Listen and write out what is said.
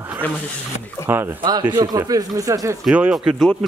E më të shishini. Hajde. A, kjo ko pesh me çfarë? Jo, jo, kjo duhet me.